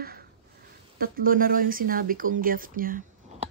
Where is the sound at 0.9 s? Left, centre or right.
Right.